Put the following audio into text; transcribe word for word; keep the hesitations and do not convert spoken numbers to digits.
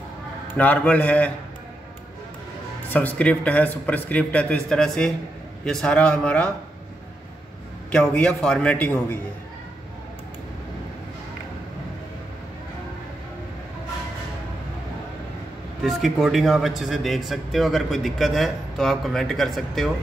Normal है, subscript है, superscript है। तो इस तरह से ये सारा हमारा क्या हो गई है, फॉर्मेटिंग हो गई है। तो इसकी कोडिंग आप अच्छे से देख सकते हो। अगर कोई दिक्कत है तो आप कमेंट कर सकते हो।